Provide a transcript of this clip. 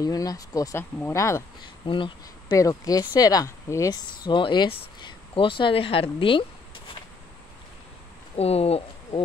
Hay unas cosas moradas, pero ¿qué será? ¿Eso es cosa de jardín o